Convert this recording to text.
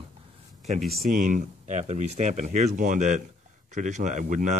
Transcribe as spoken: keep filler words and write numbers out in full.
can be seen after restamping. Here's one that traditionally I would not.